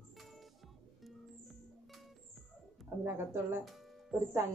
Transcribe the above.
അതിനകത്തുള്ള ഒരു